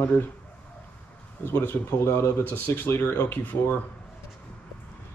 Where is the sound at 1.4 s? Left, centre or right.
Left.